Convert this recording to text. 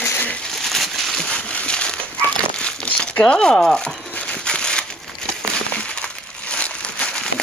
She's got.